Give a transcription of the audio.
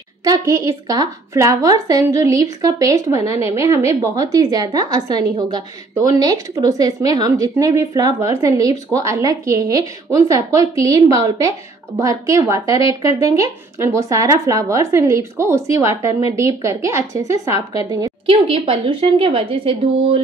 ताकि इसका flowers and जो लीव्स का पेस्ट बनाने में हमें बहुत ही ज़्यादा आसानी होगा। तो नेक्स्ट प्रोसेस में हम जितने भी flowers and leaves को अलग किए हैं उन सबको एक क्लीन बाउल पे भर के वाटर ऐड कर देंगे और वो सारा flowers and leaves को उसी वाटर में डीप करके अच्छे से साफ कर देंगे, क्योंकि पॉल्यूशन के वजह से धूल।